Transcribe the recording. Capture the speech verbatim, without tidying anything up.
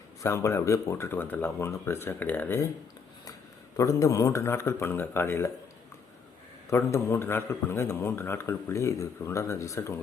சாம்பலை அப்படியே போட்டுட்டு வந்துடலாம், ஒன்றும் பிரச்சனை கிடையாது. தொடர்ந்து மூன்று நாட்கள் பண்ணுங்கள். காலையில் தொடர்ந்து மூன்று நாட்கள் பண்ணுங்கள். இந்த மூன்று நாட்களுக்குள்ளேயே இதுக்கு உண்டான ரிசல்ட் உங்களுக்கு.